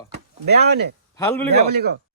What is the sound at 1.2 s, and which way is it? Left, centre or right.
Speech, centre.